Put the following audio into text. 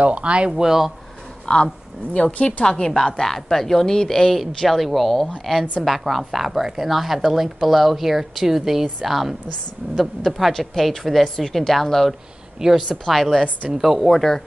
I will keep talking about that, but you'll need a Gelly Roll and some background fabric, and I'll have the link below here to these the project page for this, so you can download your supply list and go order.